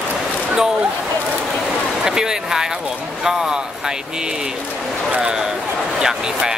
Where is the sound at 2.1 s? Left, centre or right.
Centre.